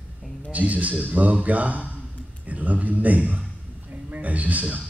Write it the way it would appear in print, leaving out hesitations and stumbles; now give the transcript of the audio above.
Amen. Jesus said, love God and love your neighbor as yourself.